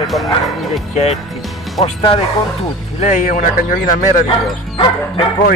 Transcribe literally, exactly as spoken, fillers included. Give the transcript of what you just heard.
Con i vecchietti, può stare con tutti. Lei è una cagnolina meravigliosa. E poi